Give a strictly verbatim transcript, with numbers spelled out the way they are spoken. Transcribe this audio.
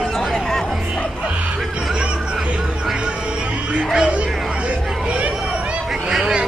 All the hats.